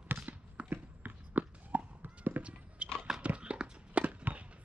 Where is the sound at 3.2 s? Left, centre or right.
Right.